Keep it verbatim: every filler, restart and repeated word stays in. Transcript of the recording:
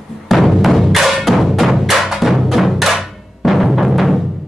(no speech)